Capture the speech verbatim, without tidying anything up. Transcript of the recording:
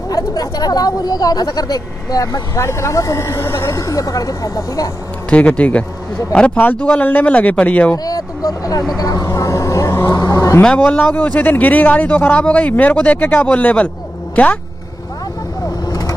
अरे चुप रह, चला खराब हो रही है गाड़ी। ऐसा कर देख, मैं, मैं गाड़ी चलाऊंगा तो पीछे से पकड़ेगी, तू ये पकड़ के फेंकना, ठीक है? ठीक है ठीक है। अरे फालतू का लड़ने में लगे पड़ी है वो। अरे तुम दोनों तो लड़ने के अलावा मैं बोल रहा हूँ कि उसी दिन गिरी गाड़ी तो खराब हो गई, मेरे को देख के क्या बोल रहे बल क्या।